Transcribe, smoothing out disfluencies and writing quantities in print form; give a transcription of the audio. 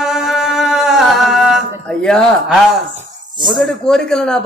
అయ్యా, మొదటి కోరికలు నా.